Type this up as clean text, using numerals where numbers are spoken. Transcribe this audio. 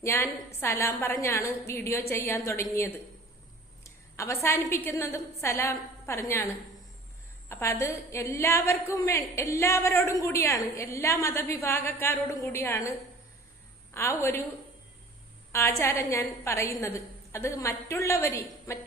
ഞാൻ സലാം പറഞ്ഞാണ് വീഡിയോ ചെയ്യാൻ തുടങ്ങിയത്. അവസാനിപ്പിക്കുന്നതും സലാം പറഞ്ഞാണ്. അപ്പം അത് എല്ലാവർക്കും എല്ലാവരോടും കൂടിയാണ്, എല്ലാ മതവിഭാഗക്കാരോടും കൂടിയാണ് ആ ഒരു ആചാരം ഞാൻ പറയുന്നത്. അത് മറ്റുള്ളവർ.